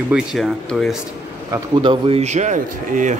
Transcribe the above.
Прибытия, то есть откуда выезжают и